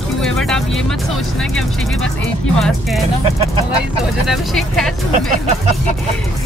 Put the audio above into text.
क्यों है, बट आप ये मत सोचना कि अभिषेक के पास एक ही मास्क है ना, वही सोच रहा अभिषेक has many.